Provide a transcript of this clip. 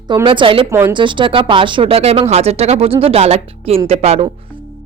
তোমরা চাইলে 50 টাকা, 500 টাকা এবং 1000 টাকা পর্যন্ত ডালা কিনতে পারো।